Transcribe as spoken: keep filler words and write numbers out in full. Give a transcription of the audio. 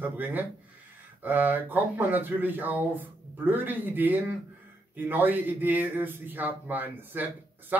Verbringe, äh, kommt man natürlich auf blöde Ideen. Die neue Idee ist, ich habe mein Set